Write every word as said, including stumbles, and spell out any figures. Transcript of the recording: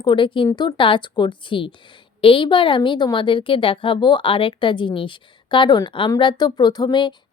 করে কিন্তু টাচ করছি। এইবার আমি তোমাদেরকে দেখাবো আরেকটা জিনিস, কারণ আমরা তো প্রথমে।